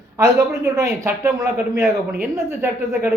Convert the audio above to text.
அதுக்கப்புறம் சொல்கிறாங்க சட்டமெல்லாம் கடுமையாக பண்ணி. என்னத்தை சட்டத்தை?